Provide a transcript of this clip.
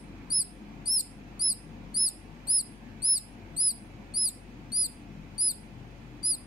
(no speech)